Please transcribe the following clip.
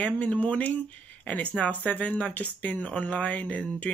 In the morning and it's now 7. I've just been online and doing